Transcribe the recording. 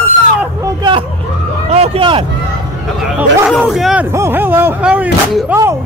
Oh God! Oh God! Hello. Oh God! Oh hello! How are you? Oh!